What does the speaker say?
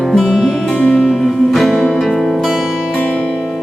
우리는.